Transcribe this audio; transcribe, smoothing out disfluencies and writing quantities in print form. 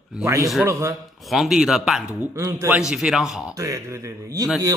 关系好得很。皇帝的伴读，关系非常好。对对对对，一给。